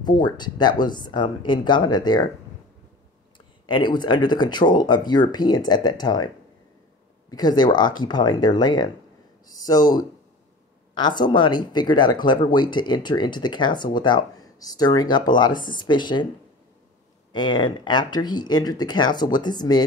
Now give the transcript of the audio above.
Fort that was in Ghana there. And it was under the control of Europeans at that time because they were occupying their land. So Asomani figured out a clever way to enter into the castle without stirring up a lot of suspicion. And after he entered the castle with his men,